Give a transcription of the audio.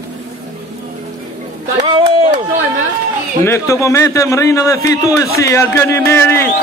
Në këto momente mrrin edhe fituesi Albion Ymeri.